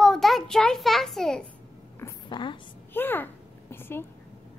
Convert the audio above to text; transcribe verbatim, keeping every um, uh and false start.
Oh, that dry fastest. Fast? Yeah. You see?